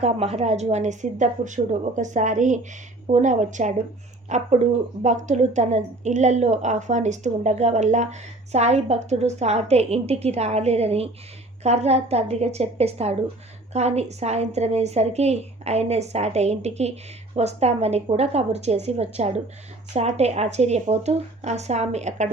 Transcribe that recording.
మహారాజు అనే సిద్ధ పురుషుడు ఒకసారి పూనా వచ్చాడు. అప్పుడు భక్తులు తన ఇళ్లల్లో ఆహ్వానిస్తూ ఉండగా వల్ల సాయి భక్తుడు సాటే ఇంటికి రాలేడని కర్ర తండ్రిగా చెప్పేస్తాడు. కానీ సాయంత్రం అయ్యేసరికి ఆయనే సాటే ఇంటికి వస్తామని కూడా కబురు చేసి వచ్చాడు. సాటే ఆశ్చర్యపోతూ ఆ స్వామి అక్కడ.